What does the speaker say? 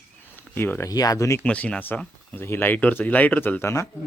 ही बघा, ही आधुनिक मशीन असा, म्हणजे ही लाईटवर चलता ना.